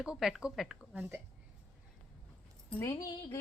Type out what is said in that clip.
పెట్టుకో పెట్టుకో అంతే. నేను.